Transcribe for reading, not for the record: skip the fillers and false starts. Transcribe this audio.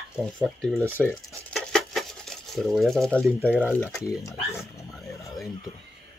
Cuán factible sea. Pero voy a tratar de integrarla aquí en alguna manera adentro.